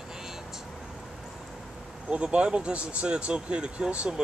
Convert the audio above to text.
Well, the Bible doesn't say it's okay to kill somebody.